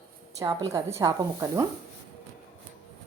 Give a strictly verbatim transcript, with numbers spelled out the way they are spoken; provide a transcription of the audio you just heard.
చేపలు కాదు, చేప ముక్కలు.